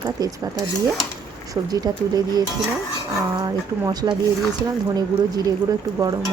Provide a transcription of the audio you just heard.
তেজপাতা দিয়ে সবজিটা তুলে দিয়েছিলাম। আর একটু মশলা দিয়ে দিয়েছিলাম, ধনে গুঁড়ো, জিরে গুঁড়ো, একটু গরম।